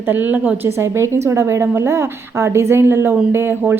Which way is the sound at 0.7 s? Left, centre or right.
Right.